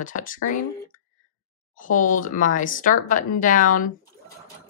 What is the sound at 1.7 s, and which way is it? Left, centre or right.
A woman's voice, left.